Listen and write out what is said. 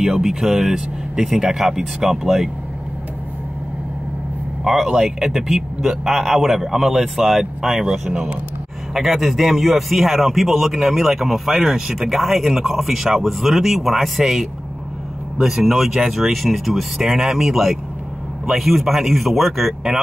Because they think I copied Scump. Like, at the people, whatever. I'm gonna let it slide. I ain't roasting no one. I got this damn UFC hat on. People looking at me like I'm a fighter and shit. The guy in the coffee shop was literally, when I say, listen, no exaggeration, this dude was staring at me like he was behind, he was the worker, and